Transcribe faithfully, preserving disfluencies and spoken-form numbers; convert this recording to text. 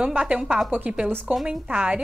Vamos bater um papo aqui pelos comentários.